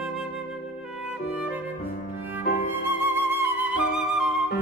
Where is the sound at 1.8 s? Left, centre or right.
Left.